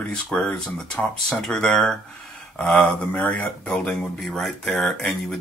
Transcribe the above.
Square is in the top center there. The Marriott building would be right there, and you would